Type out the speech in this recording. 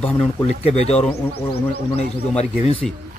हमने उनको लिख के भेजा और उन्होंने जो हमारी ग्रीवेंस थी।